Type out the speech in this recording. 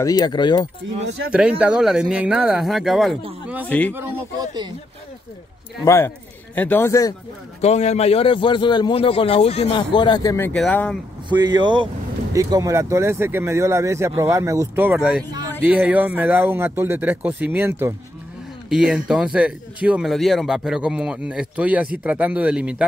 Día, creo yo. $30, ni en nada, ajá, cabal. Sí. Vaya. Entonces, con el mayor esfuerzo del mundo, con las últimas horas que me quedaban, fui yo. Y como el atol ese que me dio la vez a probar, me gustó, ¿verdad? Dije yo, me da un atol de 3 cocimientos. Y entonces, chivo, me lo dieron, va. Pero como estoy así tratando de limitar.